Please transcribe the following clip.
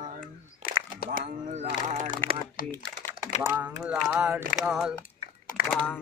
বাংলার মাটি, বাংলার জল।